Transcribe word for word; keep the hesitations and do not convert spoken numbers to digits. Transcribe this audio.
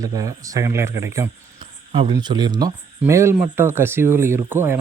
Second layer கிடைக்கும் அப்படின்னு சொல்லியிருந்தோம். மேல் மட்ட கசிவுகள் இருக்கும். ஏன்னா.